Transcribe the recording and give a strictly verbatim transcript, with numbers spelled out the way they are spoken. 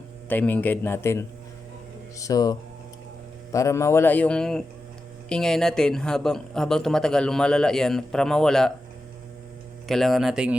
timing guide natin. So, para mawala yung ingay natin habang habang tumatagal, lumalala yan, para mawala, kailangan natin.